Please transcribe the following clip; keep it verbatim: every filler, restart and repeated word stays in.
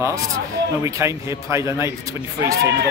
Past. When we came here, played an under twenty-threes team and got